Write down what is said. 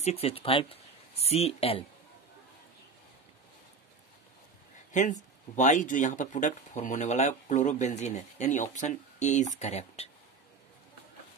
C6H5Cl। Hence Y जो यहाँ पर प्रोडक्ट फॉर्म होने वाला है क्लोरोबेंजीन है, यानी option A is correct.